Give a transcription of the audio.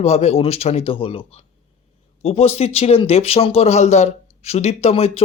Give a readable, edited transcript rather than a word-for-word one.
ভাবে অনুষ্ঠানিত হলো। উপস্থিত ছিলেন দেবশঙ্কর হালদার, সুদীপ্তা মৈত্র।